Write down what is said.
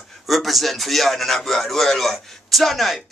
Represent fi yard and abroad, worldwide. Channel.